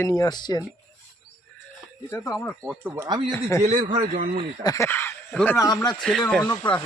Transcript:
নিয়ে আসছেন। এটা তো আমার কর্তব্য। আমি যদি জেলের ঘরে জন্ম নিতাম, ধরুন আপনার ছেলের অন্নপ্রাশন।